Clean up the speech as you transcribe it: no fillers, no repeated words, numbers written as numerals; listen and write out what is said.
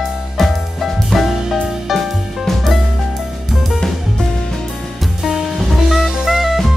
(no speech)